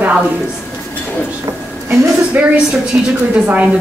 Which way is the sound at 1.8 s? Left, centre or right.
Right.